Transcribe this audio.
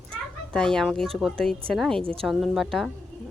তাই আমাকে কিছু করতে দিচ্ছে না। এই যে চন্দন বাটা।